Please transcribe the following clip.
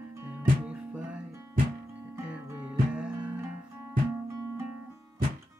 And we fight and we laugh.